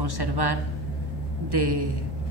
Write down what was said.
Conservar de.